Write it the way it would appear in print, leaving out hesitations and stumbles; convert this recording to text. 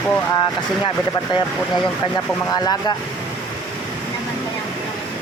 Po, kasi nga binabantayan po niya yung kanya pong mga alaga. Binabantayan ko lang.